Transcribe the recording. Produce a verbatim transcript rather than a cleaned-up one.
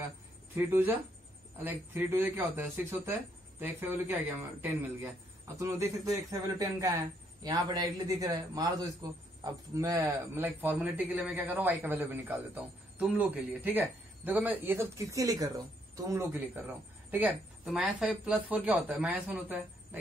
Three to जा, like three to जा क्या होता है, सिक्स होता है, तो एक्स का वैल्यू क्या आ गया, टेन मिल गया। अब तुम लोग देख सकते हो एक्स का वैल्यू टेन का है, यहाँ पे डायरेक्टली दिख रहा है, मार दो इसको। अब मैं लाइक फॉर्मेलिटी के लिए मैं क्या कर रहा हूँ, वाई का वैल्यू भी निकाल देता हूँ तुम लोग के लिए, ठीक है। देखो मैं ये सब किसके लिए कर रहा हूँ, तुम लोग के लिए कर रहा हूँ, ठीक है। तो minus five plus four क्या होता है, माइनस वन होता है।